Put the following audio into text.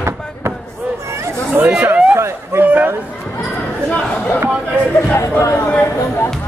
Oh, they trying to cut Hidden Valley.